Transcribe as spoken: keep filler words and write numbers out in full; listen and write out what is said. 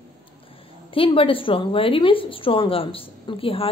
Thin but strong, wiry means strong arms, उनकी हाथ।